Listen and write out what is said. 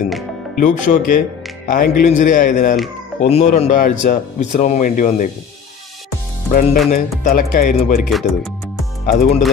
Luke ഷോയ്ക്ക് angle injury ആയതിനാൽ ഒന്നോ രണ്ടോ ആഴ്ച വിശ്രമം വേണ്ടി വന്നേക്കും. ബ്രണ്ടന് തലക്കായിരുന്നു പരിക്കേറ്റത്. അതുകൊണ്ട്.